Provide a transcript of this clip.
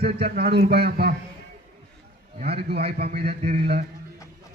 400 ரூபாயாப்பா. யாருக்கு வாய்ப்பு அமைதான்னு தெரியல.